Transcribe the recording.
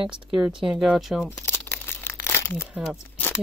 Next, Giratina Garchomp. We have